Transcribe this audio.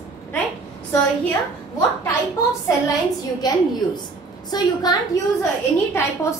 right? So here, what type of cell lines you can use? So you can't use any type of